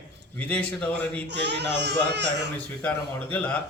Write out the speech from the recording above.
ವಿದೇಶದವರ ರೀತಿಯಲ್ಲಿ ನಾವು ವಿವಾಹ ಕಾರ್ಯವನ್ನು ಸ್ವೀಕಾರ ಮಾಡೋದಿಲ್ಲ.